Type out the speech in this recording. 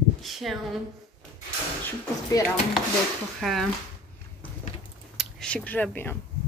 Się szybko zbieram, bo trochę się grzebię.